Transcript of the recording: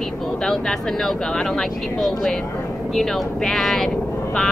People. That's a no-go. I don't like people with, you know, bad vibes.